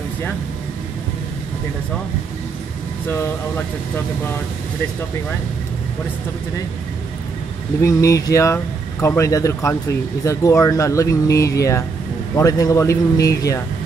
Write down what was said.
Indonesia. I think that's all. So I would like to talk about today's topic, right? What is the topic today? Living in Indonesia comparing to other country. Is that good or not living in Indonesia? What do you think about living in Indonesia?